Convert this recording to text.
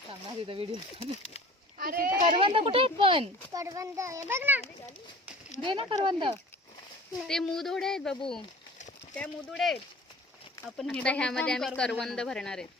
थांबा तिथं व्हिडिओ. करवंद कुठे आहेत पण? करवंद हे बघ ना. दे ना करवंद. ते मुदोडे आहेत बाबू. त्या मुदुडे आहेत. आपण आता ह्यामध्ये आम्ही करवंद भरणार आहेत.